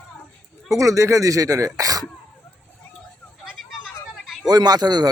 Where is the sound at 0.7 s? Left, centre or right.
Right.